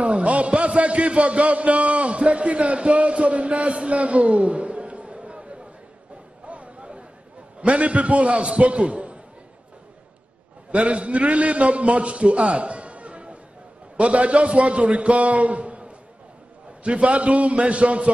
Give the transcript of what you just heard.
Obaseki for governor. Taking Edo to the next level. Many people have spoken. There is really not much to add. But I just want to recall Chief Adu mentioned